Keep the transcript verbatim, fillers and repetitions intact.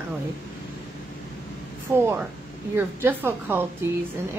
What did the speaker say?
Four, your difficulties in